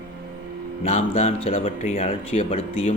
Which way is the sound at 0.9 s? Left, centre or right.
Left.